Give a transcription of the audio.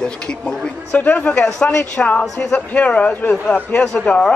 Just keep moving. So don't forget, Sonny Charles, he's at Piero's with Pia Zadora.